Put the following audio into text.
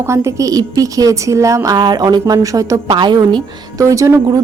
ওখান থেকে ইপ্পি খেয়েছিলাম, আর অনেক মানুষ হয়তো পায়ও নি, তো ওই জন্য গুরু।